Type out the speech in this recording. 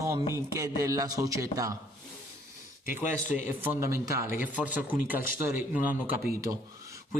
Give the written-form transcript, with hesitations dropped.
Economiche della società. Che questo è fondamentale, che forse alcuni calciatori non hanno capito.